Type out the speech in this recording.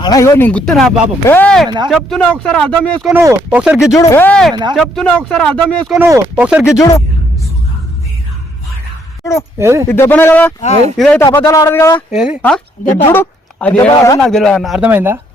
అన్నా ఇగో నేను గుర్తునా పాపం. ఏ చెప్తున్నా ఒకసారి అర్థం చేసుకో నువ్వు. ఒకసారి గిజ్జుడు. చెప్తున్నా ఒకసారి అర్థం చేసుకో నువ్వు. ఒకసారి గిజ్జుడు. చూడు. ఏది? ఇది దెబ్బనే కదా, ఇదైతే అబద్ధాలు ఆడదు కదా. ఏది? ఆ? ఇది చూడు. అది ఏదో నాకు తెలియదు అన్న, అర్థమైందా?